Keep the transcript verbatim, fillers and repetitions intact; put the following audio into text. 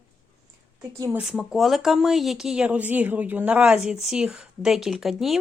Такими смаколиками, які я розігрую наразі цих декілька днів.